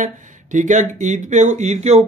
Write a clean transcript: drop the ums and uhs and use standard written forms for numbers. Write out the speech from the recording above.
ठीक है, ईद के।